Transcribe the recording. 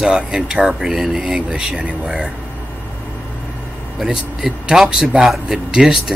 Interpreted in English anywhere. But it talks about the distance.